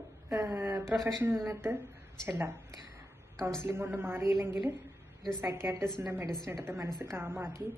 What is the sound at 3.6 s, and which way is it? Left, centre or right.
A woman's voice, right.